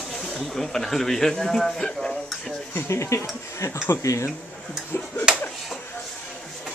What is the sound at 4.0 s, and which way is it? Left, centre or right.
Speech, left.